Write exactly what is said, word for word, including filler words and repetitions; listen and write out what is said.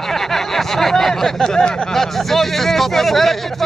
Значи се ти се скота.